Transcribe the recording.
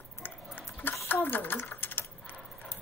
A shovel.